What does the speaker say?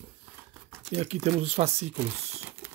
E aqui temos os fascículos.